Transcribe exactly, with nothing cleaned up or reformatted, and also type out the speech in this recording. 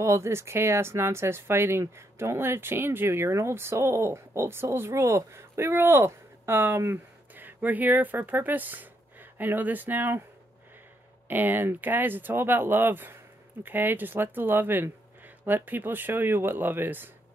All this chaos, nonsense, fighting, don't let it change you. You're an old soul. Old souls rule. We rule. Um, we're here for a purpose. I know this now. And guys, it's all about love. Okay? Just let the love in. Let people show you what love is.